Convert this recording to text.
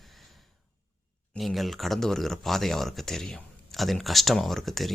நீங்கள் கடந்து வருகிற பாதை அவருக்கு தெரியும், அதன் கஷ்டம் அவருக்கு தெரியும்.